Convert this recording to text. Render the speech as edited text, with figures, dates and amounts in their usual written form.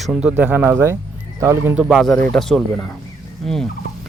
সুন্দর দেখা না যায় তাহলে কিন্তু বাজারে এটা চলবে না।